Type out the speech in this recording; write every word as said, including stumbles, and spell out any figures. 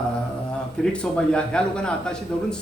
किरीट सोमय्या ह्या लोकांना हाताशी धरून.